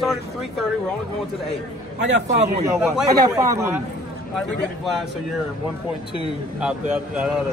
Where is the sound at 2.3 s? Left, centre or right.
Centre.